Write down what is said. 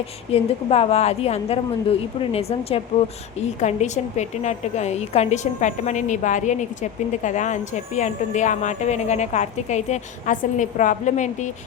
ఎందుకు బావా అది అందరి ముందు, ఇప్పుడు నిజం చెప్పు, ఈ కండిషన్ పెట్టినట్టుగా ఈ కండిషన్ పెట్టమని నీ భార్య నీకు చెప్పింది కదా అని చెప్పి అంటుంది. ఆ మాట వినగానే కార్తీక్ అయితే అసలు నీ ప్రాబ్లం ఏంటి?